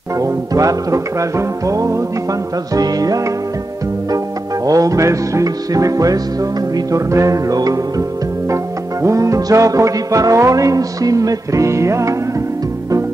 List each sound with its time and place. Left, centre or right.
0.2 s music: right
4.6 s music: right
9.0 s music: right